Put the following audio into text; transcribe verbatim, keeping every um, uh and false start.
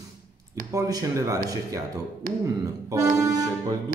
Il pollice in levare cerchiato, un pollice, poi il